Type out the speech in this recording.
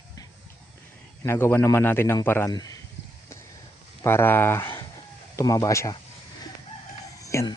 Ginagawa naman natin ng paraan para tumaba siya. Yan.